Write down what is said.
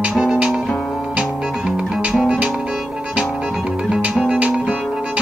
(no speech)